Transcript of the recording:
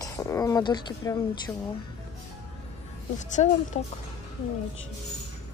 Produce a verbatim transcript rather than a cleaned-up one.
Модельки прям ничего. Но в целом так не очень.